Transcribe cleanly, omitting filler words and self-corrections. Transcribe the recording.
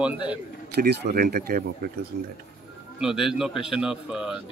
On there. Subsidies for rent-a-cab operators in that? No, there is no question of.